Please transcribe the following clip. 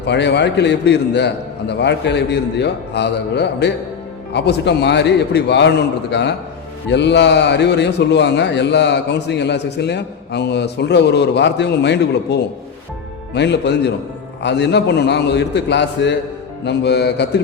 பழைய வாழ்க்கையில் எப்படி இருந்த, அந்த வாழ்க்கையில் எப்படி இருந்தியோ அதை விட அப்படியே ஆப்போசிட்டாக மாறி எப்படி வாழணுன்றதுக்கான எல்லா அறிவுரையும் சொல்லுவாங்க. எல்லா கவுன்சிலிங் எல்லா செக்ஷன்லேயும் அவங்க சொல்கிற ஒரு ஒரு வார்த்தையும் உங்கள் மைண்டுக்குள்ளே போகும், மைண்டில் பதிஞ்சிடும். அது என்ன பண்ணுன்னா, அவங்க எடுத்த கிளாஸு நம்ம கற்றுக்கிட்ட.